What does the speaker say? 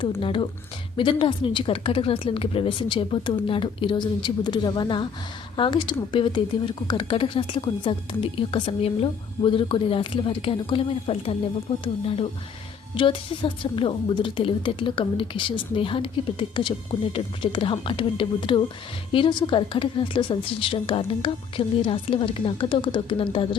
ఉన్నాడు. మిథున రాశి నుంచి కర్కాటక రాశిలోనికి ప్రవేశం చేయబోతూ ఉన్నాడు. ఈ రోజు నుంచి బుధుడు రవాణా ఆగస్టు 30వ తేదీ వరకు కర్కాటక రాశిలో కొనసాగుతుంది. ఈ యొక్క సమయంలో బుధుడు కొన్ని రాశుల వారికి అనుకూలమైన ఫలితాలను ఇవ్వబోతూ ఉన్నాడు. జ్యోతిష శాస్త్రంలో బుధుడు తెలివితేటలు, కమ్యూనికేషన్, స్నేహానికి ప్రతీకగా చెప్పుకునేటటువంటి గ్రహం. అటువంటి బుధుడు ఈరోజు కర్కాటక రాశిలో సంచరించడం కారణంగా ముఖ్యంగా ఈ రాశుల వారికి నక్కతోక తొక్కినంత.